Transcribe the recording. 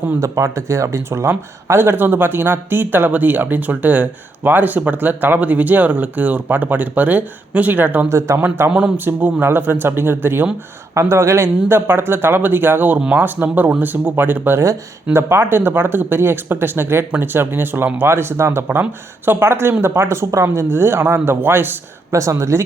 இந்த பாட்டுக்கு அப்படின்னு சொல்லலாம். அதுக்கடுத்து வந்து பார்த்தீங்கன்னா தீ தளபதி அப்படின்னு சொல்லிட்டு வாரிசு படத்தில் தளபதி விஜய் அவர்களுக்கு ஒரு பாட்டு பாடியிருப்பார். மியூசிக் டேரக்டர் வந்து தமன். தமனும் சிம்புவும் நல்ல ஃப்ரெண்ட்ஸ் அப்படிங்கிறது தெரியும். அந்த வகையில் இந்த படத்தில் தளபதிக்காக ஒரு மாஸ் நம்பர் ஒன்று சிம்பு பாடியிருப்பார். இந்த பாட்டு இந்த படத்துக்கு பெரிய எக்ஸ்பெக்டேஷனை கிரியேட் பண்ணிச்சு அப்படின்னே சொல்லலாம். வாரிசு தான் அந்த படம். ஸோ படத்துலையும் இந்த பாட்டு சூப்பராக அமைஞ்சிருந்தது. ஆனால் அந்த வாய்ஸ் ப்ளஸ் அந்த லிரிக்.